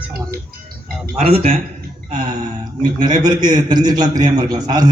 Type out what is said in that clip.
மறந்துட்டேன். உங்களுக்கு நிறைய பேருக்கு தெரிஞ்சிருக்கலாம், தெரியாமல் இருக்கலாம். சார்.